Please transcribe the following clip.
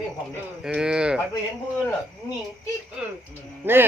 เออ ไปเห็นผู้อื่นล่ะยิงจิ๊ก แน่